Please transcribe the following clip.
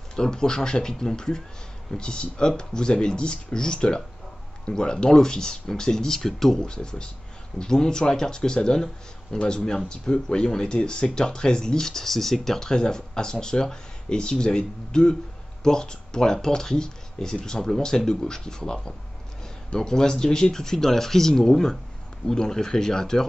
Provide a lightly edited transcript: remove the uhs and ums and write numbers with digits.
Dans le prochain chapitre non plus. Donc ici, hop, vous avez le disque juste là. Donc voilà, dans l'office. Donc c'est le disque Taureau cette fois-ci. Donc je vous montre sur la carte ce que ça donne. On va zoomer un petit peu. Vous voyez, on était secteur 13 lift, c'est secteur 13 ascenseur. Et ici, vous avez deux portes pour la pantry. Et c'est tout simplement celle de gauche qu'il faudra prendre. Donc on va se diriger tout de suite dans la freezing room ou dans le réfrigérateur.